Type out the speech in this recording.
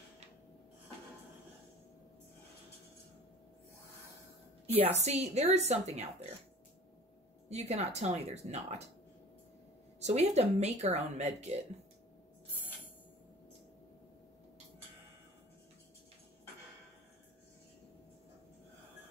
Yeah, see, there is something out there. You cannot tell me there's not. So we have to make our own med kit.